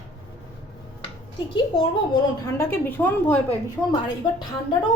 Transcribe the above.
কী করবো বলুন, ঠান্ডাকে ভীষণ ভয় পাই, ভীষণ। আর এবার ঠান্ডাটাও।